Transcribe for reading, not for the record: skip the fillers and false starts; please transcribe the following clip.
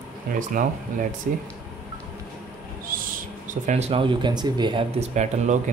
Guys, now let's see. So friends, now you can see we have this pattern lock.